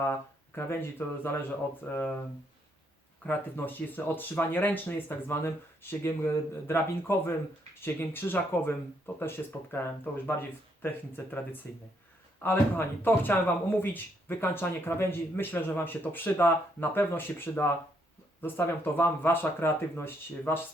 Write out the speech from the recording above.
Krawędzi to zależy od kreatywności. Jeszcze odszywanie ręczne jest tak zwanym ściegiem drabinkowym, ściegiem krzyżakowym. To też się spotkałem, to już bardziej w technice tradycyjnej. Ale kochani, to chciałem Wam omówić, wykańczanie krawędzi. Myślę, że Wam się to przyda, na pewno się przyda. Zostawiam to Wam, Wasza kreatywność, Wasz